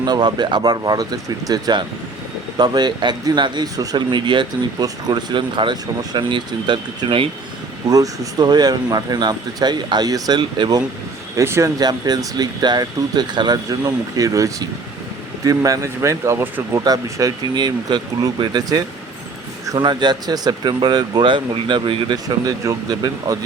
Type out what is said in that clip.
ভাবে আবার ভারতে ফিরতে চান। তবে একদিন আগেই সোশ্যাল মিডিয়ায় তিনি পোস্ট করেছিলেন, ঘাড়ের সমস্যা নিয়ে চিন্তার কিছু নেই, পুরো সুস্থ হয়ে আমি মাঠে নামতে চাই। আইএসএল এবং Asian champions league tyre 2-তে খেলার জন্য মুখিয়ে রয়েছি। টিম ম্যানেজমেন্ট অবশ্য গোটা বিষয়টি নিয়েই মুখে কুলুপ এঁটেছে। শোনা যাচ্ছে, সেপ্টেম্বরের গোড়ায় মলিনা ব্রিগেডের সঙ্গে যোগ দেবেন অজিত।